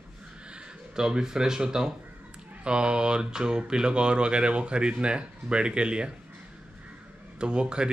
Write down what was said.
तो अभी फ्रेश होता हूँ और जो पिलो कवर वगैरह वो ख़रीदना है बेड के लिए, तो वो खरीद।